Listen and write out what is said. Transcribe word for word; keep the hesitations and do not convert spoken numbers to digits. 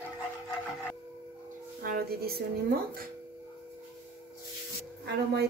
আৰু দি দিছোঁ নিমখ। আৰু মই।